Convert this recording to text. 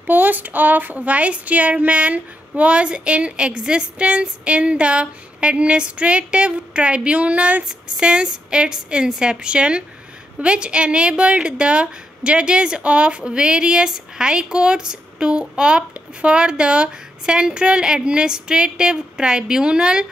Post of Vice Chairman was in existence in the administrative tribunals since its inception, which enabled the judges of various high courts to opt for the Central Administrative Tribunal.